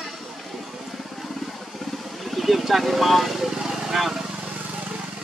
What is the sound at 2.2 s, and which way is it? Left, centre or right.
Vehicle, centre.